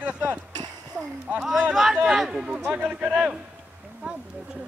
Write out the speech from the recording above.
Așa, bagă-l greu!